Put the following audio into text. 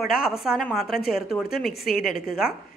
അവസാനം മാത്രം ചേർത്ത് കൊടുത്ത് മിക്സ് ചെയ്തെടുക്കുക.